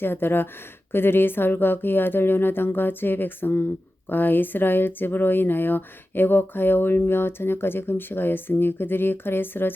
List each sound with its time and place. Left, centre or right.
0.0 s speech: left